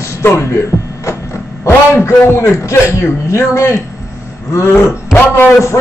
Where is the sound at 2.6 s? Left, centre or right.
Left.